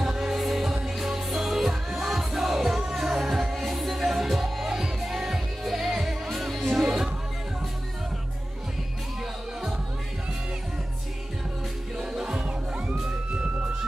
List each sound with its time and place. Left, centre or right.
0.0 s music: centre
12.0 s music: centre